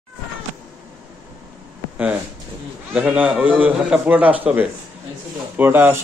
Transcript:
হ্যাঁ দেখো না, ওই হাতটা পুরোটা আসতে হবে, পুরোটা।